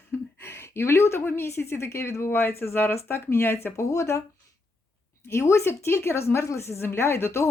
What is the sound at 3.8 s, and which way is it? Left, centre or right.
Speech, left.